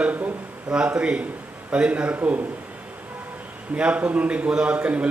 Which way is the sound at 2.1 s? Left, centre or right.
Right.